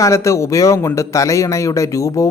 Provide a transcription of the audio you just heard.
കാലത്ത് ഉപയോഗം കൊണ്ട് തലയിണയുടെ രൂപവും